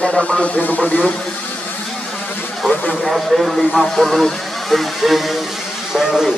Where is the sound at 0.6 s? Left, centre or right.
Left.